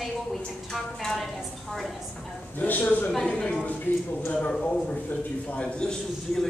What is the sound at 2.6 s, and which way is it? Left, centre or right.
Speech, left.